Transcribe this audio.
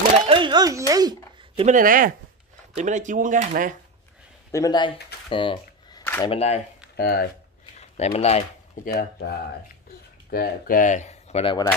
Bên đây, ê ê gì? Tìm bên đây nè. Tìm bên đây chị Quân ra nè. Tìm bên đây. À, này bên đây. Rồi. Này bên đây, thấy chưa? Rồi. Ok ok. Qua đây qua đây.